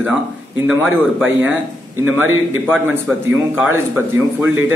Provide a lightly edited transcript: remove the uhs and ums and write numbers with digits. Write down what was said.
தான். இந்த மாதிரி ஒரு பையன் இந்த மாதிரி டிபார்ட்மெண்ட்ஸ் பத்தியும் காலேஜ் பத்தியும் ஃபுல் டீடைல்.